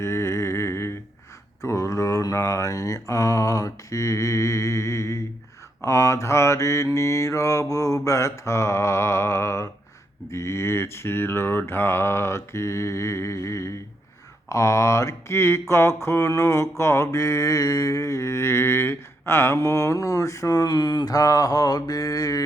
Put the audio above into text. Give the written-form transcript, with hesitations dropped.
তুলনায় আঁখি আধারে নীরব ব্যথা দিয়েছিল ঢাকি। আর কি কখনো কবে এমন সন্ধ্যা হবে?